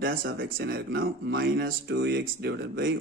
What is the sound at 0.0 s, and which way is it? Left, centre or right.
Speech, right.